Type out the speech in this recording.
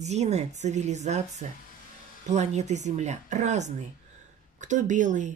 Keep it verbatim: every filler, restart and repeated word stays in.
Единая цивилизация планеты Земля. Разные. Кто белый,